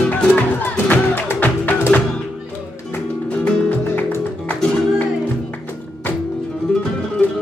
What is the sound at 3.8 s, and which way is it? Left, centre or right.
Music, left.